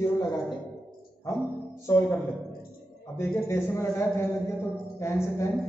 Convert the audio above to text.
0 लगा के हम सॉल्व कर लेते हैं। अब देखिए डेसिमल हटाया, 10 लग गया तो 10 से 10।